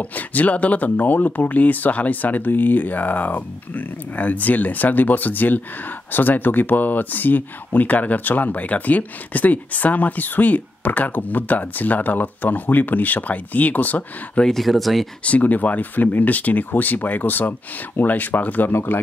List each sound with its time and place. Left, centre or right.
0.0 s speech: left
14.5 s speech: centre
15.2 s speech: left
18.7 s speech: left